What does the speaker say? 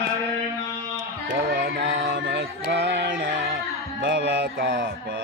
તવ નામ સ્મરણ ભવતાપ.